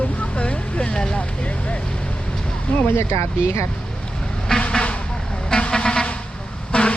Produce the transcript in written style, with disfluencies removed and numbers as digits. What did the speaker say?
เขาเกิดขึ้นแล้วล่ะ โอ้บรรยากาศดีครับ